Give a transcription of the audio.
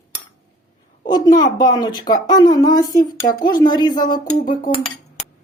Одна баночка ананасів також нарізала кубиком.